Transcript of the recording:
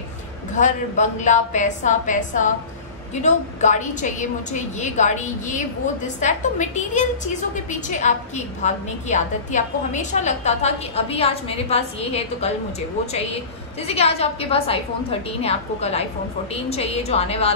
घर, बंगला, पैसा पैसा, गाड़ी चाहिए मुझे, ये गाड़ी, ये वो, this that. तो मटेरियल चीज़ों के पीछे आपकी एक भागने की आदत थी। आपको हमेशा लगता था कि अभी आज मेरे पास ये है तो कल मुझे वो चाहिए। जैसे कि आज आपके पास आईफोन 13 है, आपको कल आईफोन 14 चाहिए जो आने वाला।